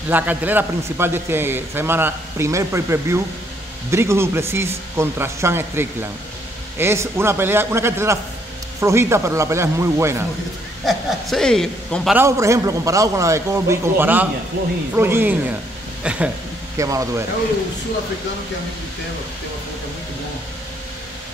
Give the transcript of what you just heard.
La cartelera principal de esta semana, primer pay-per-view, Dricus Du Plessis contra Sean Strickland. Es una pelea, una cartelera flojita, pero la pelea es muy buena. Sí, comparado, por ejemplo, comparado con la de Colby, comparado. Flojinha, flojinha. Flojinha. Qué malo tú eres. É o sul-africano que é amigo de Tema, que Tema falou que é muito bom.